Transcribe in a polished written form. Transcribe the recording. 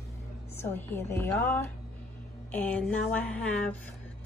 So here they are. And now I have